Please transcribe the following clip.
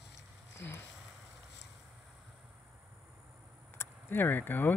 There it goes.